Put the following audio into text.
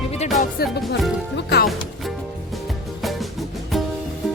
हे इथे डॉग्स आहेत बघ भरपूर. हे बघ काव.